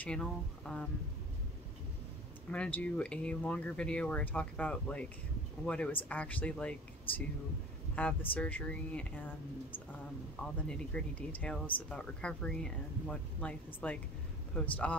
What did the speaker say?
Channel. I'm gonna do a longer video where I talk about like what it was actually like to have the surgery and all the nitty-gritty details about recovery and what life is like post-op.